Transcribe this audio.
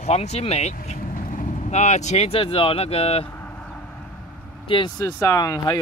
黄金梅，那前一阵子哦，那个电视上还有。